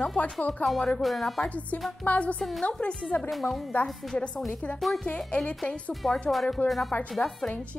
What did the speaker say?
Não pode colocar um water cooler na parte de cima, mas você não precisa abrir mão da refrigeração líquida, porque ele tem suporte ao water cooler na parte da frente.